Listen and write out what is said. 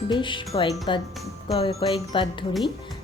বেশ কয়েকবার ধরেই।